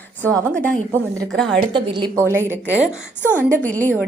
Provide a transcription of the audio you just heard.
So அவங்க தான் இப்போ வந்திருக்கிற அடுத்த வில்லி போல இருக்கு. ஸோ அந்த வில்லியோட